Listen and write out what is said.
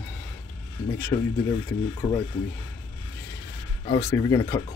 Make sure you did everything correctly. Obviously, if you're going to cut